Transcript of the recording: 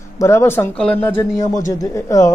બરાબર? સંકલનના જે નિયમો છે તે.